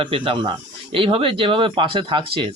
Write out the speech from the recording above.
পেতাম না। এইভাবে যেভাবে পাশে থাকছে।